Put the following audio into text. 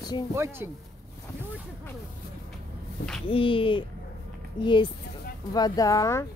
Очень. И есть вода.